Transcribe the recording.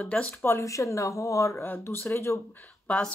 Dust pollution ना हो और दूसरे जो पास।